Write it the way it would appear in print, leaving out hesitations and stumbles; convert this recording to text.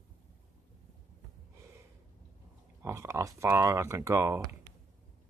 As far as I can go.